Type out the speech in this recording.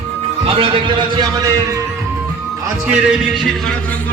আমরা দেখতে পাচ্ছি আমাদের আজকের এই বিকশিত ভারত।